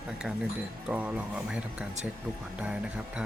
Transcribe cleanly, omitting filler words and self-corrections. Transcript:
รายการอื่นๆก็ลองเอามาให้ทำการเช็คดูก่อนได้นะครับถ้า